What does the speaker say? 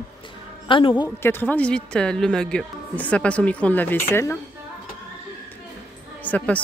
1,98 € le mug. Ça passe au micro-ondes de la vaisselle. Ça passe.